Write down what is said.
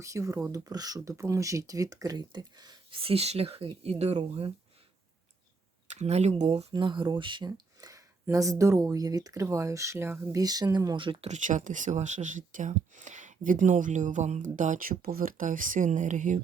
Духів роду прошу, допоможіть відкрити всі шляхи і дороги на любов, на гроші, на здоров'я. Відкриваю шлях, більше не можуть втручатись у ваше життя. Відновлюю вам вдачу, повертаю всю енергію.